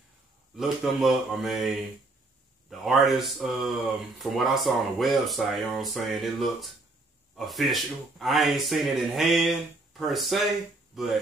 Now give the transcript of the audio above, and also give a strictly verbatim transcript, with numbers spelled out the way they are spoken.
Look them up. I mean, the artist, um, from what I saw on the website, you know what I'm saying, it looks official. I ain't seen it in hand per se, but